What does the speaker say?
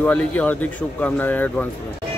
दिवाली की हार्दिक शुभकामनाएं एडवांस में।